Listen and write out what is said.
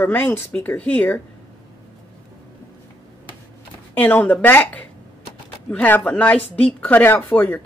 Main speaker here. And on the back, you have a nice deep cutout for your